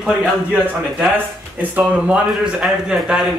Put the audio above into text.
Putting LED lights on the desk, installing the monitors and everything like that. And